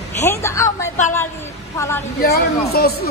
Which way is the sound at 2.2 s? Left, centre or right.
Left.